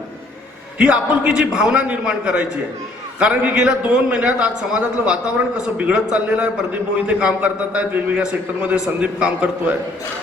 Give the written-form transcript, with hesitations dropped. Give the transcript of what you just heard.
ही आपुलकीची भावना निर्माण करायची आहे. कारण की गेल्या 2 महिन्यात आज समाजातलं वातावरण कसं बिघडत चाललेलं आहे. प्रदीप भाऊ इथे काम करतात आहेत, वेगवेगळ्या सेक्टरमध्ये संदीप काम करतोय.